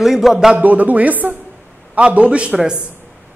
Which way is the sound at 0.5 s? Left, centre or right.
Right.